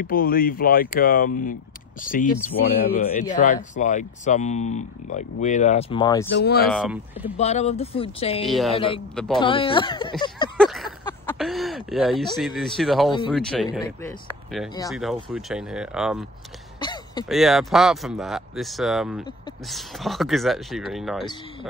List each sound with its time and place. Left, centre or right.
0.0 s speech: left
6.3 s speech: left
6.7 s speech: centre
7.3 s speech: centre
8.5 s speech: centre
8.7 s speech: centre
9.1 s speech: centre
9.4 s speech: centre
10.6 s a sound: centre
12.4 s speech: centre
16.8 s a sound: centre
17.3 s speech: centre